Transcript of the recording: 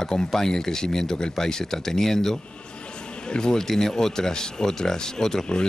Acompañe el crecimiento que el país está teniendo. El fútbol tiene otros problemas.